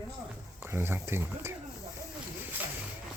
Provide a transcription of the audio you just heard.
그런 상태인 것 같아요.